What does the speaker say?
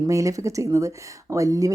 ലൈഫൊക്കെ ചെയ്യുന്നത് വലിയ.